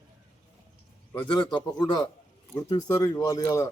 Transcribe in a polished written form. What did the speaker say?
ప్రజలకు తప్పకుండా గుర్తిస్తారు. ఇవాళ.